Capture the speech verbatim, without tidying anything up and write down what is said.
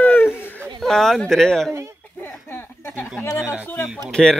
Andrea. Cinco mujeres aquí. Qué